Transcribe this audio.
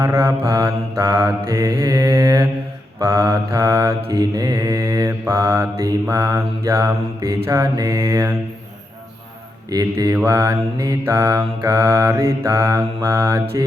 Labhantatthe padakkhiṇe. Pacchimaṃ yampi jane iti vaṇṇitaṃ kāritaṃ majjhimā